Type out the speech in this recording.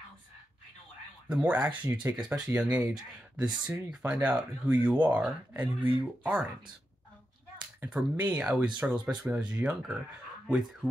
The more action you take, especially young age, the sooner you find out who you are and who you aren't. And for me, I always struggled, especially when I was younger, with who